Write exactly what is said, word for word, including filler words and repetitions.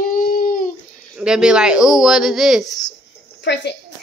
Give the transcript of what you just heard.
They'll be like, ooh, what is this? Press it.